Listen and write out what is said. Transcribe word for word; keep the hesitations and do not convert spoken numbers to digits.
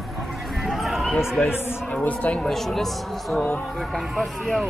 Yes guys, I was tying my shoelace, so You can pass here.